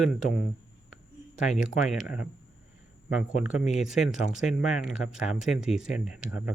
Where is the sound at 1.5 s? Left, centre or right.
Left.